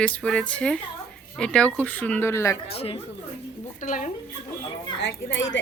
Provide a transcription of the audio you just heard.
Dress পরেছে, এটাও খুব সুন্দর লাগছে। বুকটা লাগান।